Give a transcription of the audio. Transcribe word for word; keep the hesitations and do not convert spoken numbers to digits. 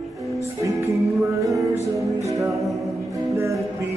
Speaking words of wisdom, let it be.